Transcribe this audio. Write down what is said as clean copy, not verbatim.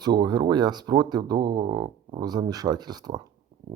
Цього героя спротив до замешательства.